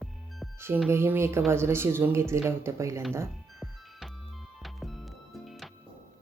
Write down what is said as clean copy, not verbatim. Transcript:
शेंगाही मी एका बाजूला शिजवून घेतलेल्या होत्या पहिल्यांदा.